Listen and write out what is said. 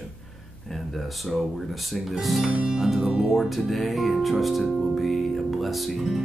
And so we're going to sing this unto the Lord today and trust it will be a blessing.